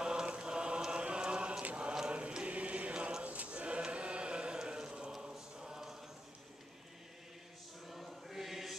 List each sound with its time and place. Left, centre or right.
0.0 s chant: centre
5.3 s choir: centre
7.8 s chant: centre